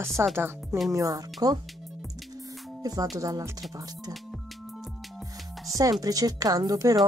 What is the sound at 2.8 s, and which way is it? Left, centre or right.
Speech, right.